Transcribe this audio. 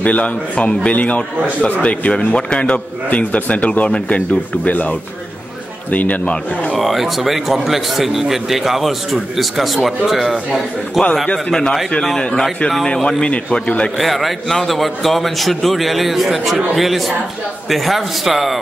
From bailing out perspective, I mean, what kind of things that central government can do to bail out the Indian market? It's a very complex thing. You can take hours to discuss what could happen. Just in a nutshell, in 1 minute, what you like? Yeah, right now what government should do really is that they have